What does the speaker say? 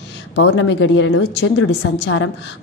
పౌర్ణమి గడియలలో చంద్రుడి సంచారం.